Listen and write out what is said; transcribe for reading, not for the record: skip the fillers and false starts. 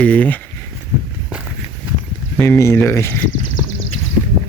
ไม่มีเลย